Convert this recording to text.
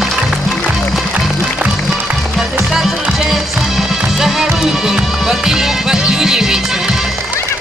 Аттестат вручається Загаруйку Вадиму Юрійовичу.